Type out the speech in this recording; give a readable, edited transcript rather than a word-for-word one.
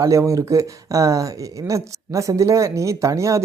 ஜாலியாகவும் இருக்குது. என்ன என்ன செந்தில, நீ தனியாக.